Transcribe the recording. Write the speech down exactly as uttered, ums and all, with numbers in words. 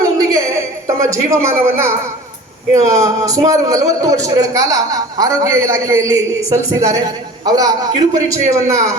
ಒಂದಿಗೆ ತಮ್ಮ ಜೀವಮಾನವನ್ನ ಆ, ಸುಮಾರು ನಲವತ್ತು ವರ್ಷಗಳ ಕಾಲ ಆರೋಗ್ಯ ಇಲಾಖೆಯಲ್ಲಿ ಸಲ್ಲಿಸಿದ್ದಾರೆ. ಅವರ ಕಿರುಪರಿಚಯವನ್ನ.